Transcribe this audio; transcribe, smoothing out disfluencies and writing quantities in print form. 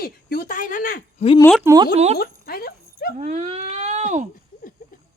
อยู่ใต้นั้นน่ะ เฮ้ยมุดมุดมุด ไปแล้ว อ้าว